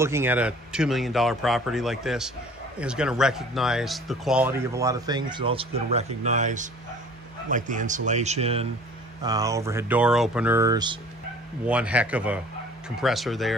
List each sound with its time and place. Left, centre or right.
0.0 s speech: centre